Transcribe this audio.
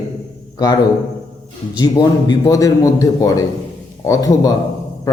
কারো জীবন বিপদের মধ্যে পড়ে অথবা।